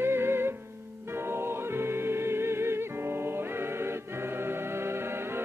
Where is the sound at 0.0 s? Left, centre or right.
Right.